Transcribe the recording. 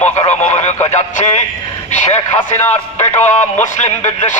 অভিমুখে যাচ্ছি। শেখ হাসিনার পেটোয়া মুসলিম বিদ্বেষী।